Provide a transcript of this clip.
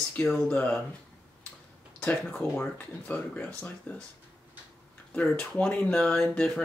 Skilled technical work in photographs like this. There are 29 different